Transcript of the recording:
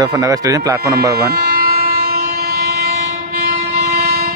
Muzaffarnagar station platform number 1।